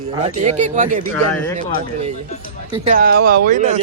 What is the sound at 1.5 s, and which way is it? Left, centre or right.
Speech, right.